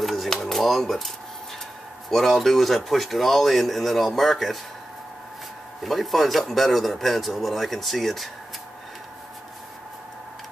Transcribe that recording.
As he went along, but what I'll do is I pushed it all in and then I'll mark it. You might find something better than a pencil, but I can see it.